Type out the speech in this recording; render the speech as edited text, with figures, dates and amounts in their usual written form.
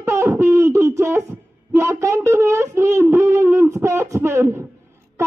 Of PE teachers, we are continuously improving in sports field.